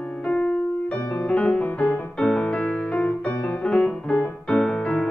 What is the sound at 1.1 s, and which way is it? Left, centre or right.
Music, left.